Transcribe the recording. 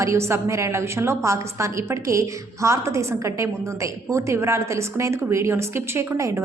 మరియు సబ్మెరైన్ల విషయంలో పాకిస్తాన్ ఇప్పటికే భారతదేశం కంటే ముందుంది. పూర్తి వివరాలు తెలుసుకునేందుకు వీడియోను స్కిప్ చేయకుండా ఎండ్.